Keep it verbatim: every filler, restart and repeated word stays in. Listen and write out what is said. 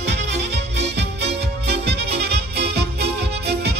(no speech)